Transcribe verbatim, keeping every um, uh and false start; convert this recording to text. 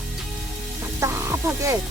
답답하게.